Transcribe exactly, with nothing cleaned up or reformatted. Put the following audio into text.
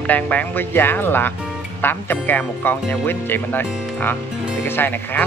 Đang bán với giá là tám trăm k một con nha quý anh chị mình ơi. Đó, thì cái size này khá.